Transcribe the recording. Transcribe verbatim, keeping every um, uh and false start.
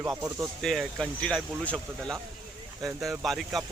वापरतो ते आहे, कंठी टाईप बोलू शकतो त्याला. त्यानंतर बारीक कापूर.